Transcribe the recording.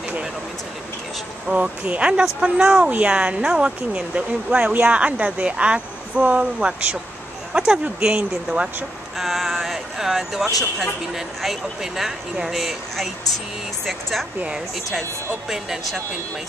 Environmental education. Okay, and as per now, we are now working we are under the ACVO workshop. What have you gained in the workshop? The workshop has been an eye-opener in the IT sector. Yes. It has opened and sharpened my